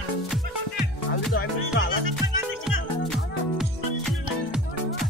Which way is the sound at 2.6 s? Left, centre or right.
Centre.